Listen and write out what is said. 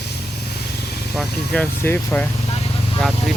बाकी काय सेफ आहे रात्री.